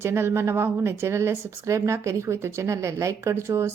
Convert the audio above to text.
ચેનલમાં નવા હો ને ચેનલને સબસ્ક્રાઈબ ના કરી હોય તો ચેનલને લાઇક કરજો.